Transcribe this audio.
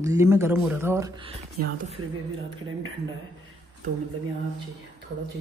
दिल्ली में गर्म हो रहा था और यहाँ तो फिर भी अभी रात के टाइम ठंडा है, तो मतलब यहाँ चाहिए थोड़ा।